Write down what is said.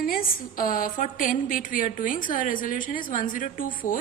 Is for 10 bit we are doing, so our resolution is 1024.